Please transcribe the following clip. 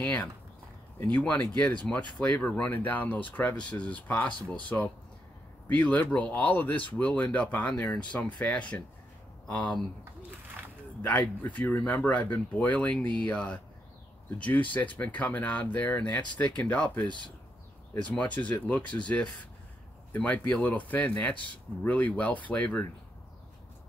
Ham. And you want to get as much flavor running down those crevices as possible. So be liberal. All of this will end up on there in some fashion. If you remember, I've been boiling the juice that's been coming out of there, and that's thickened up as much as it looks as if it might be a little thin. That's really well flavored.